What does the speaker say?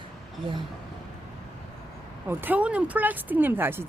이야. 태우는 플라스틱 냄새 아시죠?